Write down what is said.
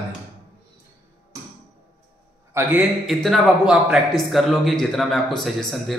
Again इतना बाबू आप practice कर लोगे जितना मैं आपको सजेशन दे।